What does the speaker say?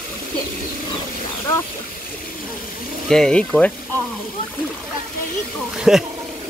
Qué sabroso. Qué rico, ¿eh? Ay, qué rico.